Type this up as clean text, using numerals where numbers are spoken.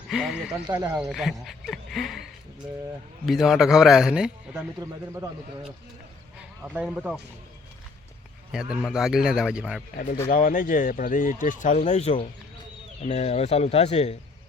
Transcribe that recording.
કંટાળ્યા હવે પાછા. એટલે બીજો આટો ખવડાયા છે ને. બધા મિત્રો મેદાન બતાવો મિત્રો, હેડો. આટલા એને બતાવો. મેદાનમાં તો આગળ ના જવા દે મારે. આગળ તો જવા નહીં છે, પણ હજી ટેસ્ટ ચાલુ નહીં છો અને હવે ચાલુ થશે.